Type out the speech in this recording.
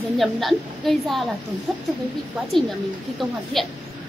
Nhầm lẫn gây ra là tổn thất trong cái quá trình là mình thi công hoàn thiện.